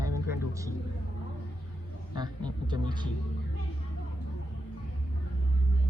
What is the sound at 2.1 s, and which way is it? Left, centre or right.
Speech, centre.